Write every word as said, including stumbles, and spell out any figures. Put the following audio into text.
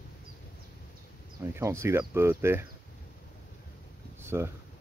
You can't see that bird there. It's uh,